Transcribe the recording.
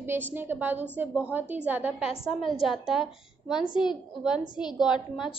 बेचने के बाद उसे बहुत ही ज़्यादा पैसा मिल जाता है। Once he got much.